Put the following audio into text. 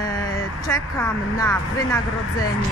Czekam na wynagrodzenie.